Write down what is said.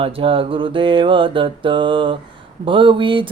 माझ्या गुरुदेव दत्त. भवी.